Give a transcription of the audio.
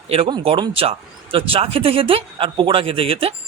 এরকম গরম চা। তো চা খেতে খেতে আর পকোড়া খেতে খেতে।